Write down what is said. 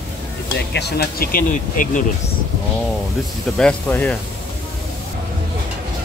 It's a cashew nut chicken with egg noodles. Oh, this is the best right here.